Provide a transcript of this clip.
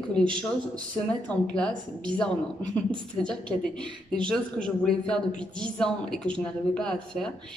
Que les choses se mettent en place bizarrement. C'est-à-dire qu'il y a des choses que je voulais faire depuis 10 ans et que je n'arrivais pas à faire.